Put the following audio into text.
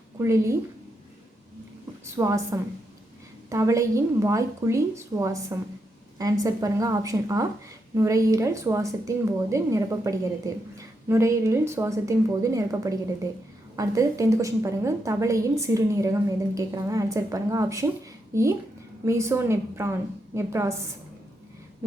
குழலி சுவாசம். தவளையின் வாய்க்குழி சுவாசம். ஆன்சர் பாருங்கள், ஆப்ஷன் ஆ நுரையீரல் சுவாசத்தின் போது நிரப்பப்படுகிறது. நுரையீரலின் சுவாசத்தின் போது நிரப்பப்படுகிறது. அடுத்தது 10th question பாருங்கள், தவளையின் சிறுநீரகம் எதுன்னு கேட்குறாங்க. ஆன்சர் பாருங்கள், ஆப்ஷன் இ மீசோநெப்ராஸ்.